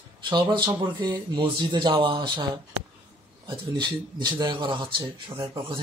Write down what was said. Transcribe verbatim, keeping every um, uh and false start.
শবে বরাত সম্পর্কে মসজিদে যাওয়া আসা হয়তো নিষেধ নিষেধাজ্ঞা করা হচ্ছে সরকারের পক্ষ থেকে।